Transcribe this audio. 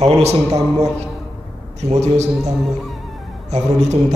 ጳውሎስም ታሟል፣ ጢሞቴዎስም ታሟል፣ አፍሮዲጡም።